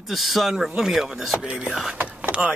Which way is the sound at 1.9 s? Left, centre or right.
Right.